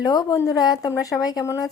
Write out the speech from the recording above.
Hello বন্ধুরা, তোমরা সবাই কেমন আছো?